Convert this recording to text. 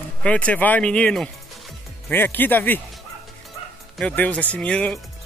Pra onde você vai, menino? Vem aqui, Davi. Meu Deus, esse menino.